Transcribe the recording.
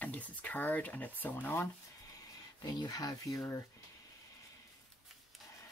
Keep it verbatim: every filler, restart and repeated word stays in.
And this is card and it's sewn on. Then you have your